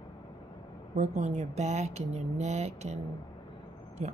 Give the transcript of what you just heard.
Work on your back and your neck and your